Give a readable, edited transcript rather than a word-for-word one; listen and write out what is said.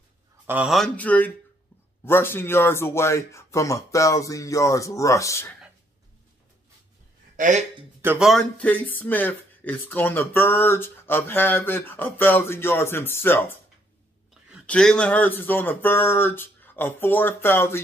100 rushing yards away from 1,000 yards rushing. DeVonta Smith is on the verge of having 1,000 yards himself. Jalen Hurts is on the verge of 4,000